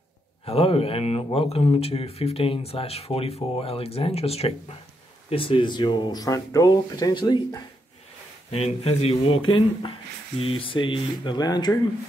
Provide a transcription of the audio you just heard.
Hello and welcome to 15/44 Alexandra Street. This is your front door potentially, and as you walk in you see the lounge room.